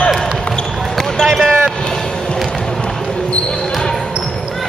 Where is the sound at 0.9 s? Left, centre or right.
Centre.